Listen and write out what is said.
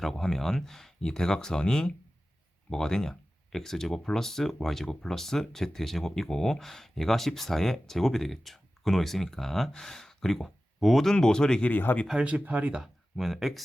라고 하면 이 대각선이 뭐가 되냐? x제곱 플러스 y제곱 플러스 z제곱이고 얘가 14의 제곱이 되겠죠. 근호 있으니까. 그리고 모든 모서리 길이 합이 88이다. 그러면 x